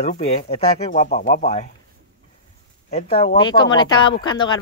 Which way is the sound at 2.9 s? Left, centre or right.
Left.